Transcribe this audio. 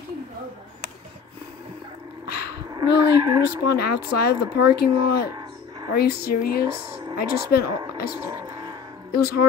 Really? You're gonna spawn outside of the parking lot? Are you serious? I just spent all, it was hard.